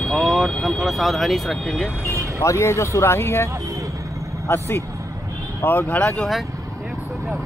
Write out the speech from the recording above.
और हम थोड़ा सावधानी से रखेंगे। और ये जो सुराही है 80, और घड़ा जो है 110।